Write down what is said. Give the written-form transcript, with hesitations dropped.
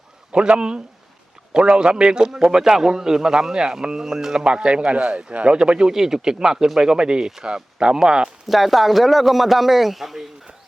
คนเราทำเองปุ๊บพอมาจ้างคนอื่นมาทำเนี่ยมันลำบากใจเหมือนกัน ใช่ใช่ เราจะไปจู้จี้จุกจิกมากเกินไปก็ไม่ดี ครับ ถามว่า จ่ายต่างเสร็จแล้วก็มาทำเอง ทำเอง